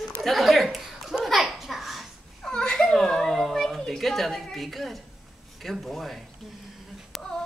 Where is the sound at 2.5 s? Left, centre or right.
Centre.